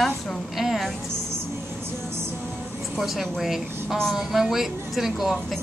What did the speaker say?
Bathroom, and of course I weigh. My weight didn't go up, thank